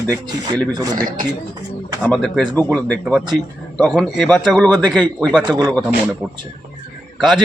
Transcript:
দেখছি, টেলিভিশনে দেখছি, আমাদের ফেসবুকগুলো দেখতে পাচ্ছি, তখন এই বাচ্চাগুলোকে দেখেই ওই বাচ্চাগুলোর কথা মনে পড়ছে। কাজে।